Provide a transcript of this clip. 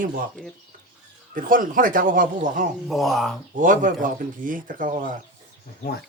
บอก เป็นคนเขาได้จักว่าพ่อผู้บอกเฮา บ่ โอ้ยบ่บอกเป็นผีแต่เขาก็ว่า ห่วย